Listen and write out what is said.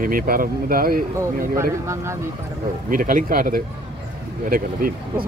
මේ පාරමද ආවේ? ඔව්, මේ වගේ වැඩ මං ආවේ මේ පාරම. ඔව්. මීට කලින් කාටද වැඩ කරලා තියෙන්නේ?